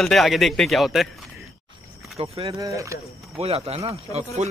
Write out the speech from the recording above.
चलते हैं आगे, देखते हैं क्या होता है। तो फिर वो जाता है ना फुल।